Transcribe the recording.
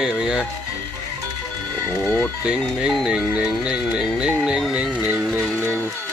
เป็นไง โอ้โหเต็งเน่งเน่งเน่งเน่งเน่งเน่งเน่งเน่งเน่งเน่งเน่ง